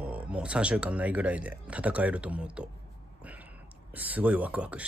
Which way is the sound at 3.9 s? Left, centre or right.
Centre.